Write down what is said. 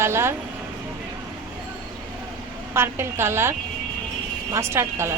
Colour, purple colour, mustard colour.